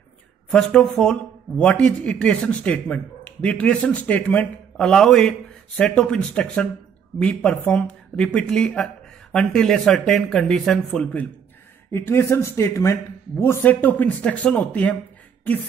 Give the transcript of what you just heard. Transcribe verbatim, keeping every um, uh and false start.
First of all, what is iteration statement? The iteration statement allow a set of instruction be performed repeatedly until a certain condition fulfill. Iteration statement वो set of instruction होती है। किसी।